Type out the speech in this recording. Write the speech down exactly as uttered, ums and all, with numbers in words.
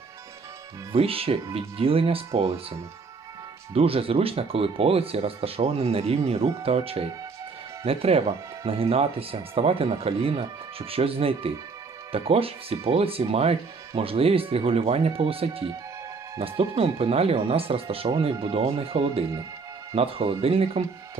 Вище відділення з полицями. Дуже зручно, коли полиці розташовані на рівні рук та очей. Не треба нагинатися, ставати на коліна, щоб щось знайти. Також всі полиці мають можливість регулювання по висоті. В наступному пеналі у нас розташований вбудований холодильник. Над холодильником.